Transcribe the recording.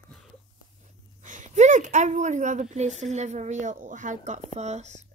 I feel like everyone who ever plays Slither.io had got first.